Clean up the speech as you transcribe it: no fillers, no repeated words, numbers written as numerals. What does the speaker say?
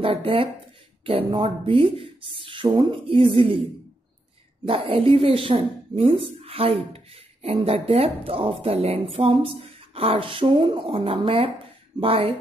The depth cannot be shown easily. The elevation means height and the depth of the landforms are shown on a map by